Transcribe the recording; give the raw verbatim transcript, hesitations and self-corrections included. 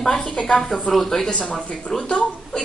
Υπάρχει και κάποιο φρούτο, είτε σε μορφή φρούτο,